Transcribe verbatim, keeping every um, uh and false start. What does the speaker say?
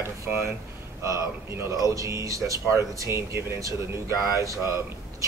Having fun. Um, you know, the O Gs that's part of the team giving into the new guys, um,